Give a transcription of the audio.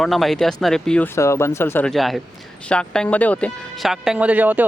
सर्वांना माहिती असणारे पियुष बन्सल सर जे आहे, शार्क टँकमध्ये होते. शार्क टँकमध्ये जेव्हा ते